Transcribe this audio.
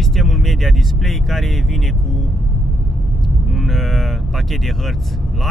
Sistemul Media Display, care vine cu un pachet de hărți.